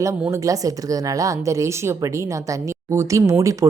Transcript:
3 class எடுத்துருக்கிறதுனால அந்த ratio படி நான் தண்ணி ஊற்றி மூடி போட்டு.